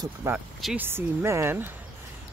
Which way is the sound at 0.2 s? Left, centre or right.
Right.